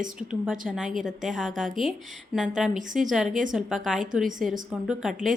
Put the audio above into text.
Taste ತುಂಬ ಚೆನ್ನಾಗಿರುತ್ತೆ. ಹಾಗಾಗಿ ನಂತರ ಮಿಕ್ಸಿ ಜಾರ್ಗೆ ಸ್ವಲ್ಪ ಕಾಯಿ ತುರಿ ಸೇರಿಸ್ಕೊಂಡು ಕಡಲೆ.